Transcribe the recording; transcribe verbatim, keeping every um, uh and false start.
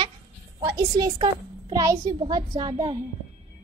और इसलिए इसका प्राइस भी बहुत ज़्यादा है।